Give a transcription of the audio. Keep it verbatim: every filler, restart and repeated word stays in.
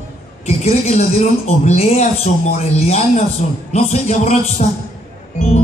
Que cree que le dieron obleas o morelianas o no sé, ya borracho está.